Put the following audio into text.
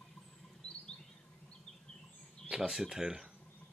Klasse Teil.